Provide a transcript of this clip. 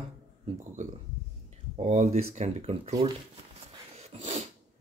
Google. All this can be controlled.